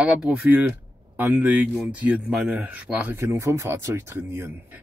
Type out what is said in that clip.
Fahrerprofil anlegen und hier meine Spracherkennung vom Fahrzeug trainieren.